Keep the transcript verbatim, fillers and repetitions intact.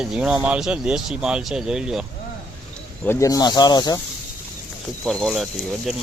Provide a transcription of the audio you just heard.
ઝીણો માલ છે, દેશી માલ છે, જોઈ લ્યો. વજનમાં સારો છે, સુપર ક્વોલિટી વજનમાં.